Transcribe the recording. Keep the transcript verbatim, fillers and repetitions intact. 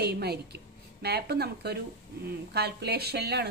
Same ആയിരിക്കും. മാപ്പ് നമുക്കൊരു കാൽക്കുലേഷനിലാണ്.